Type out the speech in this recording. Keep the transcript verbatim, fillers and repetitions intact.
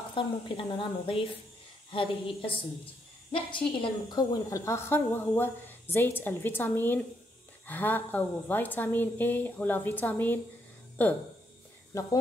أكثر ممكن أننا نضيف هذه الزيوت. نأتي إلى المكون الآخر وهو زيت الفيتامين ه أو فيتامين A أو لا فيتامين E. نقوم.